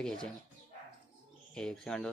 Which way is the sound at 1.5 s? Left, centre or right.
Centre.